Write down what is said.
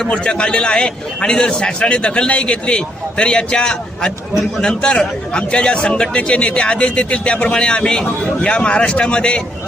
मोर्चा काढलेला आहे आणि जर शासनाने दखल नाही घेतली तर याच्या नंतर आमच्या ज्या संघटनेचे नेते आदेश देतील त्याप्रमाणे आम्ही या महाराष्ट्रामध्ये.